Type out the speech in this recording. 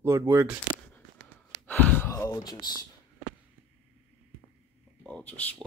Lord Werg. I'll just.